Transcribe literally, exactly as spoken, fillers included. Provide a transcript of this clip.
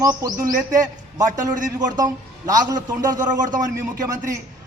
పొద్దున్న లేతే బట్టలు ఉడిదిప్పి కొడతాం, లాగుల తొండలు దొర కొడతామని మీ ముఖ్యమంత్రి.